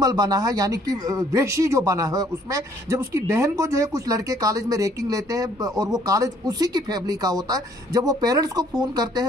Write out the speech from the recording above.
बना है, यानी कि वहशी जो बना है, उसमें जब उसकी बहन को जो है कुछ लड़के कॉलेज में रैगिंग लेते हैं और वो कॉलेज उसी की फैमिली का होता है, जब वो पेरेंट्स को फ़ोन करते हैं।